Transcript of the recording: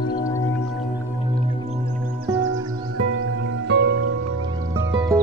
(no speech)